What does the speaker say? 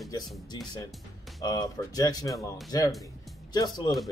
Get some decent projection and longevity, just a little bit.